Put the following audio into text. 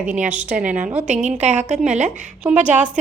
ಇದ್ದೀನಿ ಅಷ್ಟೇ. ನಾನು ತೆಂಗಿನಕಾಯಿ ಹಾಕಿದ್ಮೇಲೆ ತುಂಬ ಜಾಸ್ತಿ.